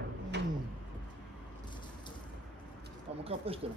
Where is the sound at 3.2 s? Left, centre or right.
Centre.